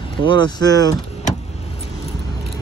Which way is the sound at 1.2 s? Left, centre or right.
Left.